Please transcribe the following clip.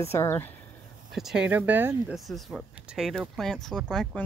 This is our potato bed. This is what potato plants look like when